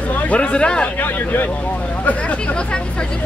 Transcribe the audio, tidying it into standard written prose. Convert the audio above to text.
What is it at? Actually, most times.